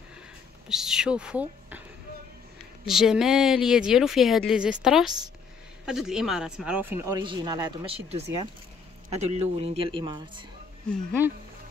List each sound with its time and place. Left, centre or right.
0.7 s speech: centre
2.8 s speech: centre
10.9 s speech: centre